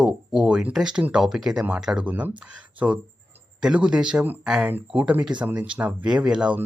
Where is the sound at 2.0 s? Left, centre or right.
Right.